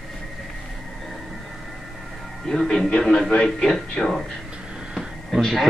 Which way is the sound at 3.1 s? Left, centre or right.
Centre.